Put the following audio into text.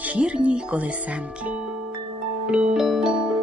Вечірній колисанки.